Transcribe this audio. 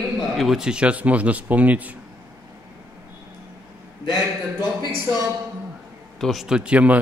И вот сейчас можно вспомнить то, что тема